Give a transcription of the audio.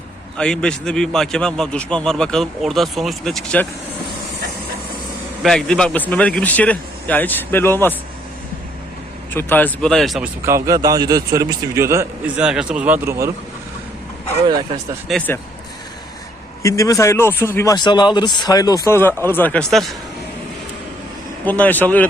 Ayın 5'inde bir mahkemem var, duruşmam var. Bakalım orada sonuç ne çıkacak. Belki de bakmasın Mehmet girmiş içeri. Yani hiç belli olmaz. Çok talihsiz bir olay yaşamıştım, kavga. Daha önce de söylemiştim videoda. İzleyen arkadaşlarımız vardır umarım. Öyle arkadaşlar. Neyse. Hindimiz hayırlı olsun. Bir maç daha alırız. Hayırlı olsun alırız arkadaşlar. Bundan inşallah.